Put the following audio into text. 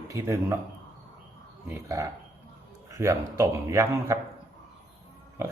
ที่หนึ่งเนาะ นี่ก็ เครื่องต้มยำครับ